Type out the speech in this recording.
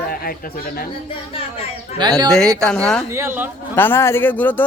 আরেকটা সোয়েটার নেন। দেহি তানহা, তানহা এদিকে ঘুরো তো।